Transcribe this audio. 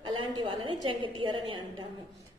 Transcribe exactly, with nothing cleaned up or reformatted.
అలాంటి వాళ్ళని జంకెటియర్ అని అంటాము.